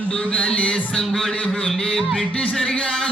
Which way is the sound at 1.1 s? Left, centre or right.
Centre.